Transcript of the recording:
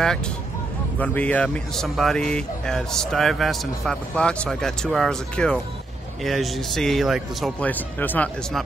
I'm going to be meeting somebody at Stuyvesant at 5 o'clock, so I got 2 hours to kill. Yeah, as you can see, like this whole place, it's not.